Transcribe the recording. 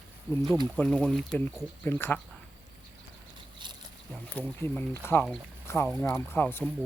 ลุ่มๆก็โนนเป็นขุเป็นขะ อย่างตรงที่มันข้าวงามข้าวสมบูรณ์